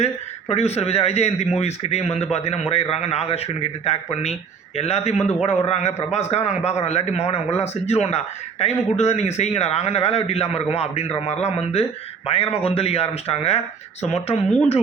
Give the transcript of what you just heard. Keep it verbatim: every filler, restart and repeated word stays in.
Producer Vijay Vyjayanthi movies கிட்டேயும் வந்து பார்த்தீங்கன்னா முறையிடுறாங்க. நாக் அஸ்வின் கிட்ட டேக் பண்ணி எல்லாத்தையும் வந்து ஓட விடுறாங்க. பிரபாஸ்க்காக நாங்கள் பார்க்குறோம், இல்லாட்டி மவனை உங்களெல்லாம் செஞ்சிருவோம்டா, டைமு கொடுத்து தான் நீங்கள் செய்யுங்கடா, நாங்கள் என்ன வேலை வெட்டி இல்லாமல் இருக்கோமா அப்படின்ற மாதிரிலாம் வந்து பயங்கரமாக கொந்தளிக்க ஆரம்பிச்சிட்டாங்க. ஸோ மொத்தம் மூன்று.